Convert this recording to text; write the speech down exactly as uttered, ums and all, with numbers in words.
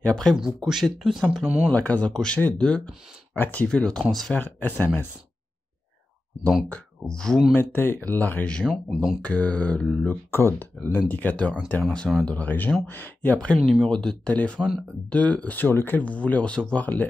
Et après, vous cochez tout simplement la case à cocher de activer le transfert S M S. Donc, vous mettez la région, donc, euh, le code, l'indicateur international de la région, et après le numéro de téléphone de, sur lequel vous voulez recevoir les